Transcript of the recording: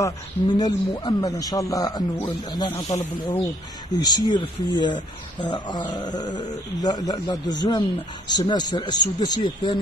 من المؤمل إن شاء الله أنه الإعلان عن طلب العروض يصير في la deuxième semestre، السداسية الثانية.